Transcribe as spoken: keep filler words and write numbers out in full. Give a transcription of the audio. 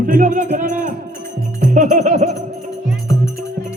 લૂંટી લો બધા ઘરાના.